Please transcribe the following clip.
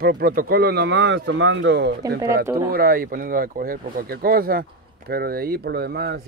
Por protocolo nomás, tomando temperatura y poniendo a coger por cualquier cosa, pero de ahí por lo demás.